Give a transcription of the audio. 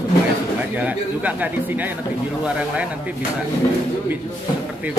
Supaya jangan juga nggak di sini aja, nanti di luar yang lain nanti bisa seperti.